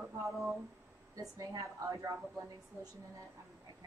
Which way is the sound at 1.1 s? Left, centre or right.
Right.